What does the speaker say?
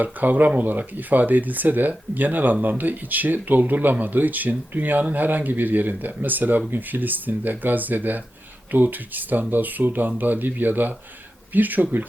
Kavram olarak ifade edilse de genel anlamda içi doldurulamadığı için dünyanın herhangi bir yerinde, mesela bugün Filistin'de, Gazze'de, Doğu Türkistan'da, Sudan'da, Libya'da birçok ülke.